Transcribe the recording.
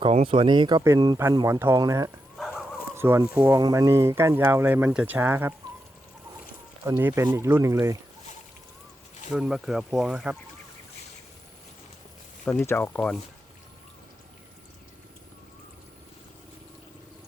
ของสวนนี้ก็เป็นพันธุ์หมอนทองนะฮะ ส่วนพวงมณีก้านยาวอะไรมันจะช้าครับ ตอนนี้เป็นอีกรุ่นหนึ่งเลย รุ่นมะเขือพวงนะครับ ตอนนี้จะออกก่อน